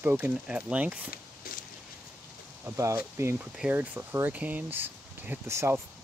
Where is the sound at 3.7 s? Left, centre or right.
Right.